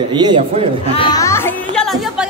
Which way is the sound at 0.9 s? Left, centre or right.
Centre.